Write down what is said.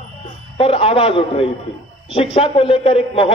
पर आवाज उठ रही थी। शिक्षा को लेकर एक माहौल।